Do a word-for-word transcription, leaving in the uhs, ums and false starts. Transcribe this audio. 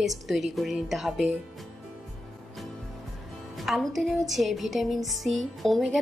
Paste তৈরি করে নিতে হবে। আলুতে রয়েছে vitamin C, omega.